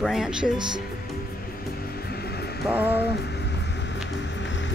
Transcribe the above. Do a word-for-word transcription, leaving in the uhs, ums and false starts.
Branches, ball.